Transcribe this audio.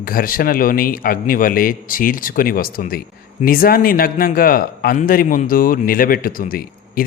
ఘర్షణలోని అగ్ని వలె చీల్చుకొని వస్తుంది. నిజాన్ని నగ్నంగా అందరి ముందు నిలబెట్టుతుంది.